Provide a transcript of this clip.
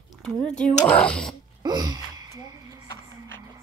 Do do.